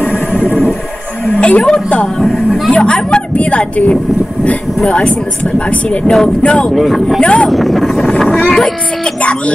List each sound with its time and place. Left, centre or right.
1.2 s a sound: centre
2.7 s speech: centre
6.7 s speech: centre
7.2 s speech: centre
7.4 s speech: centre